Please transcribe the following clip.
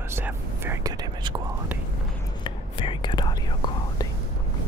Have very good image quality, very good audio quality.